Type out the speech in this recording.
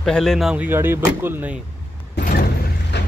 पहले नाम की गाड़ी बिल्कुल नहीं।